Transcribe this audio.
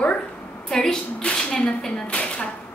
Sërish 299 lekë.